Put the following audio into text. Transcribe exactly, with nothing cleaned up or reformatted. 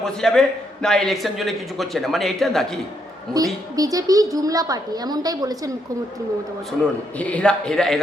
বসে যাবে না, ইলেকশন জন্য কিছু করছে না, মানে এটা নাকি মোদি। বিজেপি জুমলা পার্টি, এমনটাই বলেছেন মুখ্যমন্ত্রী মমতা বন্দ্যোপাধ্যায়। শুনুন, এরা এরা এরা।